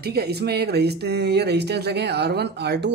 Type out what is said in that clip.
ठीक है, इसमें एक रेजिस्टेंस लगे हैं R1 R2।